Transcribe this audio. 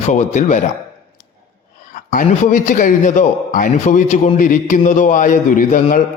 അനുഭവത്തിൽ വരാം. അനുഭവിച്ചു കഴിഞ്ഞതോ അനുഭവിച്ചു കൊണ്ടിരിക്കുന്നതോ ആയ ദുരിതങ്ങൾ